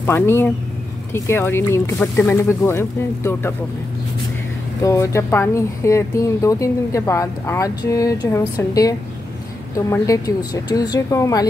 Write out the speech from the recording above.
पानी है, ठीक है, और ये नीम के पत्ते मैंने भिगोए हुए हैं दो टबों में। तो जब पानी ये 2-3 दिन के बाद, आज जो है वो संडे है, तो मंडे ट्यूसडे को माली।